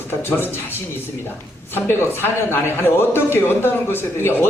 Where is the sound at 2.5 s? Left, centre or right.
Left.